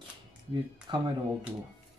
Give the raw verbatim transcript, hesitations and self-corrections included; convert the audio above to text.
Bir kamera olduğu.